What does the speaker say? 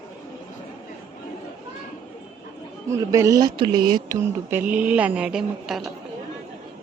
ಮೂಲು ಬೆಲ್ಲ ತುಲೆ ಏತುಂಡು, ಬೆಲ್ಲ ನಡೆ ಮುಟ್ಟಲ.